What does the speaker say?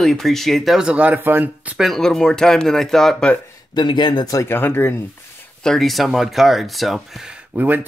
Really appreciate it. That was a lot of fun. Spent a little more time than I thought, but then again, that's like 130 some odd cards. So we went.